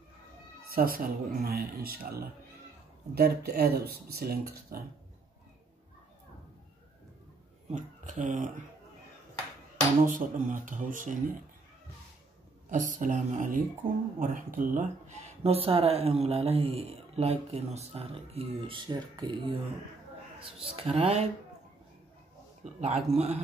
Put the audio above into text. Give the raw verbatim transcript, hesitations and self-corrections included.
Saasaa lagu cunayaa insha Allah. Haddaa rabta aadaa u bisleen kartaa. Marka waa noo soo dhammaata hawsheeni. Assalaamu calaykum waraxmatullah. Noo saara walaalahay, like noo saara iyo share-ka iyo subscribe. Lacag ma aha.